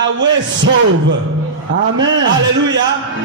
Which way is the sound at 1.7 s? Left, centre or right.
Right.